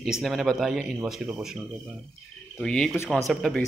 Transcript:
इसलिए मैंने बताया ये इन्वर्सली प्रोपोर्शनल रहता है। तो ये कुछ कॉन्सेप्ट है।